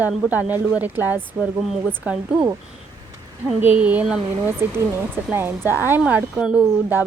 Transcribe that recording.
ಅಂದ್ಬಿಟ್ಟು 12:30 ಕ್ಲಾಸ್ವರೆಗೂ ಮುಗಿಸ್ಕೊಂಡು, ಹಾಗೆ ನಮ್ಮ ಯೂನಿವರ್ಸಿಟಿ ನೇಚರ್ನ ಎಂಜಾಯ್ ಮಾಡಿಕೊಂಡು. ಡಾಬಾ.